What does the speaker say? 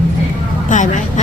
ถ่ายไหม